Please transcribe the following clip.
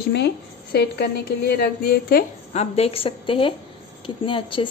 में सेट करने के लिए रख दिए थे। आप देख सकते हैं कितने अच्छे।